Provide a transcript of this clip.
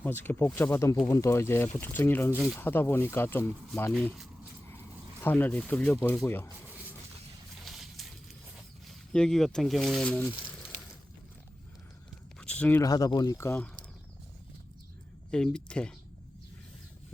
어저께 복잡하던 부분도 이제 부추 정리를 어느 정도 하다 보니까 좀 많이 하늘이 뚫려 보이고요. 여기 같은 경우에는 부추 정리를 하다 보니까 이 밑에.